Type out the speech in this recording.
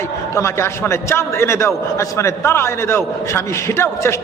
তো আমাকে আসমানে চাঁদ এনে দাও, আসমানে তারা এনে দাও। স্বামী সেটাও চেষ্টা।